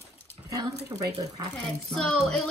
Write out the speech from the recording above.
Kind of looks like a regular Kraft Heinz. So it